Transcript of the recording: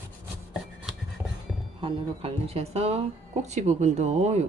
반으로 갈르셔서 꼭지 부분도.